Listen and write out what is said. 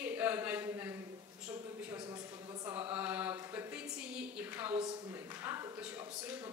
Навіть не, що вибачилася вас, пане Владислава, петиції і хаос в них. Тобто, що абсолютно.